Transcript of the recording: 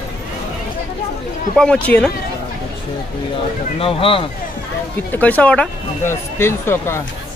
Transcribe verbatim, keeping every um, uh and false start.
कुपा मच्छी है ना? नौ, हाँ। कितने, कैसा वाटा? दस, तीन सौ का।